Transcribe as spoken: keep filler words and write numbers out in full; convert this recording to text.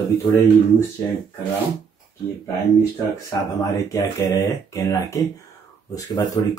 अभी थोड़े ये न्यूज़ चेक कर रहा हूँ कि प्राइम मिनिस्टर साहब हमारे क्या कह रहे हैं कनाडा के। उसके बाद थोड़ी।